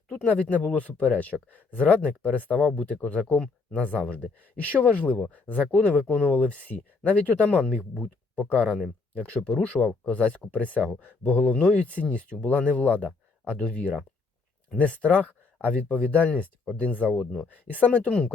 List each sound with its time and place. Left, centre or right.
0.3 s speech: left